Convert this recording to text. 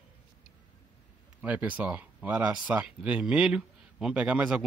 Aí, pessoal, o araçá vermelho. Vamos pegar mais algum.